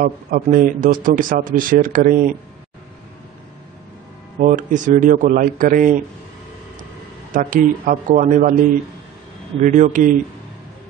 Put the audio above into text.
आप अपने दोस्तों के साथ भी शेयर करें और इस वीडियो को लाइक करें ताकि आपको आने वाली वीडियो की।